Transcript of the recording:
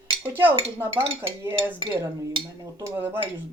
Хоча от одна банка є збираної в мене, ото виливаю.